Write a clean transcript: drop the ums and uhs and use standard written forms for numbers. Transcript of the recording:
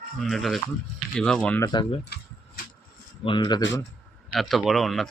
ওড়নাটা দেখুন, এভাবে ওড়না থাকবে। ওড়নাটা দেখুন, এত বড় ওড়না।